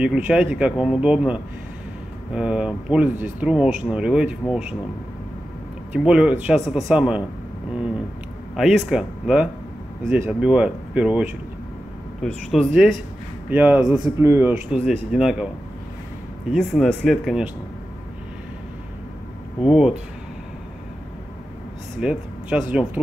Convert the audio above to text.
Переключайте, как вам удобно. Пользуйтесь True Motion, Relative Motion. Тем более сейчас это самое, АИСка, да, здесь отбивает в первую очередь. То есть что здесь, я зацеплю ее, что здесь, одинаково. Единственное, след, конечно. Вот. След. Сейчас идем в True.